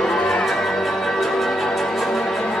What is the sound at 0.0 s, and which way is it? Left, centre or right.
Music, centre.